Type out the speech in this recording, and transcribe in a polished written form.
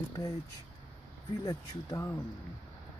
Page, we let you down.